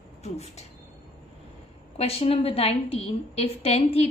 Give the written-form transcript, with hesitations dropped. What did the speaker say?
Proved. Question number 19. If tan theta